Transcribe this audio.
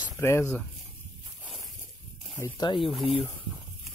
Presa. Aí tá aí o rio.